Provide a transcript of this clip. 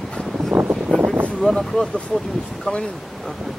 When we run across the fort, you will see coming in. Okay.